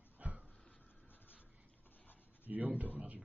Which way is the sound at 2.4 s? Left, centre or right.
Right.